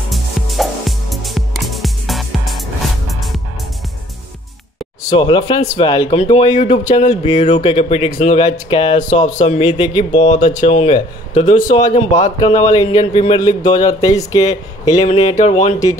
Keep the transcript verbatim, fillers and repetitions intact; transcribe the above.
So hello friends, welcome to my YouTube channel Biru के prediction. Guys कैसे आप सब, उम्मीद है कि बहुत अच्छे होंगे। तो दोस्तों आज हम बात करने वाले Indian premier league दो हज़ार तेईस के eliminator one T.